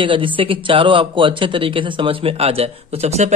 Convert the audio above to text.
जिससे कि चारों आपको अच्छे तरीके से समझ में आ जाए। तो सबसे